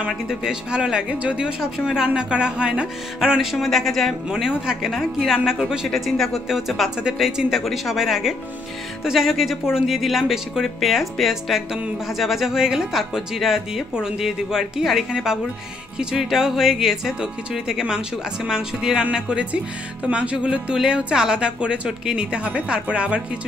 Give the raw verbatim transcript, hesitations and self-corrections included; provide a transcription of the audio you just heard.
আমার কিন্তু বেশ ভালো লাগে, যদিও সবসময় রান্না করা হয় না, আর অনেক সময় দেখা যায় মনেও থাকে না কি রান্না করবো, সেটা চিন্তা করতে হচ্ছে, বাচ্চাদেরটাই চিন্তা করি সবার আগে। তো যাই হোক, এই যে ফোড়ন দিয়ে দিলাম বেশি করে পেঁয়াজ, পেঁয়াজটা একদম ভাজা ভাজা হয়ে গেলে তারপর জিরা দিয়ে ফোড়ন দিয়ে দিব আর কি। আর এখানে বাবুর খিচুড়িটাও হয়ে গিয়েছে। তো খিচুড়ি থেকে মাংস, আজকে মাংস দিয়ে রান্না করেছি, তো মাংসগুলো তুলে হচ্ছে আলাদা করে চটকিয়ে নিতে হবে, তারপর আবার খিচুড়ি।